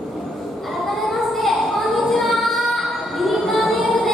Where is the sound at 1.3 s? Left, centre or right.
Centre.